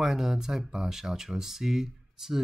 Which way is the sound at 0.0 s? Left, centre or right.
Centre.